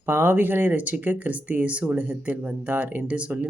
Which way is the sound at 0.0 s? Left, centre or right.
Right.